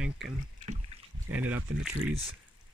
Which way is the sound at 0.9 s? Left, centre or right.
Centre.